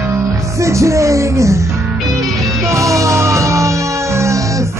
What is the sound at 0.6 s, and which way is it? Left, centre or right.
Music, right.